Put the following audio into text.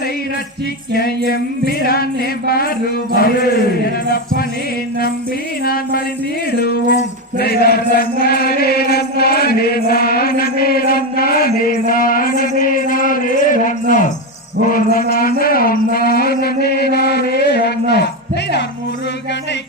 ரட்சிக்க எம்பிரானே வருவாய். எனதப்பனே நம்பி நான் மலிந்திடுவோம். நன்னானே நன்னானே நானே நன்னானே நானே நானே நன்னா ஓ நானே நானே நானே நன்னா. செய்தார் முருகனை.